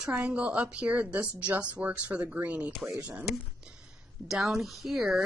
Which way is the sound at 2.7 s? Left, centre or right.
Centre.